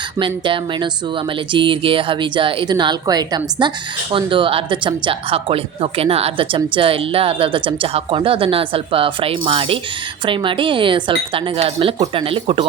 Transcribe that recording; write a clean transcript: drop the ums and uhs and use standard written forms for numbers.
ಮೆಂತ್ಯ, ಮೆಣಸು, ಆಮೇಲೆ ಜೀರಿಗೆ, ಹವೀಜ, ಇದು 4 ಐಟಮ್ಸ್ನ ಒಂದು ಅರ್ಧ ಚಮಚ ಹಾಕ್ಕೊಳ್ಳಿ, ಓಕೆನಾ? ಅರ್ಧ ಚಮಚ ಎಲ್ಲ ಅರ್ಧ ಅರ್ಧ ಚಮಚ ಹಾಕ್ಕೊಂಡು ಅದನ್ನು ಸ್ವಲ್ಪ ಫ್ರೈ ಮಾಡಿ ಸ್ವಲ್ಪ ತಣ್ಣಗಾದ್ಮೇಲೆ ಕುಟ್ಟಣಲ್ಲಿ.